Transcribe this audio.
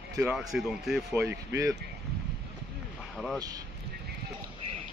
Terrain accidenté، foyer كبير، احراش.